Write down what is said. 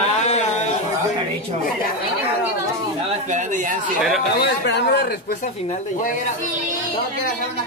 Estaba esperando ya. Estamos esperando la respuesta final de ya. Sí. No quiero hacer una.